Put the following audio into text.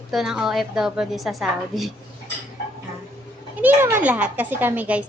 Ito ng OFW sa Saudi. Hindi naman lahat kasi kami guys.